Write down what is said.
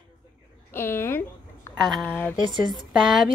And this is Fabulous.